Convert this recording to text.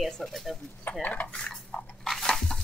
I hope it doesn't tip.